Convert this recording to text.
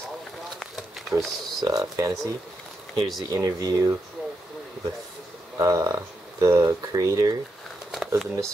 Versus Fantasy. Here's the interview with the creator of the Mr.